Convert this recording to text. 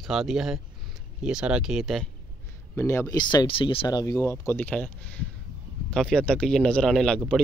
दिखा दिया है। ये सारा खेत है। मैंने अब इस साइड से ये सारा व्यू आपको दिखाया। काफ़ी हद तक ये नज़र आने लग पड़ी।